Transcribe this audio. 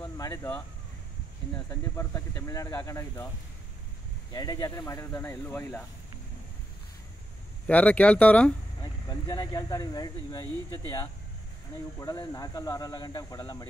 ಒಂದು ಮಾಡಿದ್ದು, ಇನ್ನು ಸಂದೀಪ್ ಬರ್ತಕ್ಕೆ ತಮಿಳ್ನಾಡಿಗೆ ಹಾಕೊಂಡೋಗಿದ್ದು. ಎರಡೇ ಜಾತ್ರೆ ಮಾಡಿರೋದಣ್ಣ, ಎಲ್ಲೂ ಹೋಗಿಲ್ಲ. ಯಾರ ಕೇಳ್ತಾವ್ರ? ಅಣ್ಣ, ಬಲ್ ಜನ ಕೇಳ್ತಾರೆ ಇವೆರಡು ಈ ಜೊತೆಯ ಅಣ್ಣ. ಇವು ಕೊಡಲ್ಲ, ನಾಲ್ಕಲ್ಲು ಆರಲ್ಲ ಗಂಟೆ ಕೊಡಲ್ಲ ಮಡಿ.